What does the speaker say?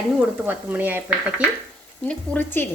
കഞ്ഞി കൊടുത്ത് 10 മണിയായപ്പോഴത്തേക്ക് ഇനി കുറിച്ചില്ലേ.